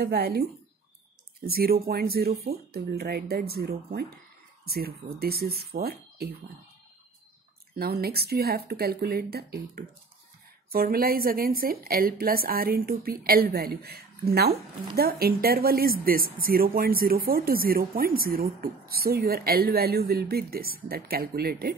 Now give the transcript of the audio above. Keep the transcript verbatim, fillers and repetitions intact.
The value zero point zero four, so we'll write that zero point zero four. This is for A one. Now next you have to calculate the A two. Formula is again same, L plus R into P, L value. Now the interval is this zero point zero four to zero point zero two. So your L value will be this, that calculated.